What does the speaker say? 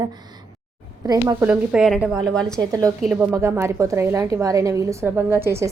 ప్రేమకు లొంగిపోయారంటే వాళ్ళు వాళ్ళ చేతుల్లో కీలుబొమ్మగా మారిపోతారు. ఎలాంటి వారైనా వీళ్ళు సులభంగా చేసేస్తారు.